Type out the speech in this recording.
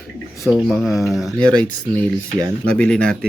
So mga nerite snails yan. Nabili natin.